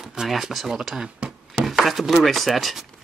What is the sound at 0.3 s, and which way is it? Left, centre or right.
Speech, centre.